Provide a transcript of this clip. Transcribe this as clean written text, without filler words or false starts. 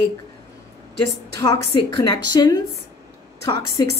Just toxic connections, toxic.